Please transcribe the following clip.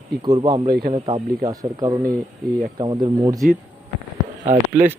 করব। আমরা এখানে তাবলিগে আসার কারণে এই একটা আমাদের মসজিদ আর প্লেস।